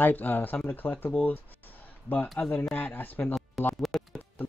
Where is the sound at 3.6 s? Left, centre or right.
Centre.